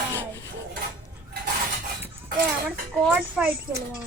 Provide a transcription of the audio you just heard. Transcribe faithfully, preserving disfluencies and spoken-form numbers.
এ আমার squad fight খেলবো।